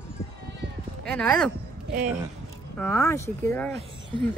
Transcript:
Ena, edu. إيه. Ah, xikidra.